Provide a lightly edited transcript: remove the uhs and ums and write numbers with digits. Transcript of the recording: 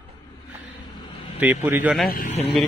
तो ये पूरी जो है ना हिमगिरी।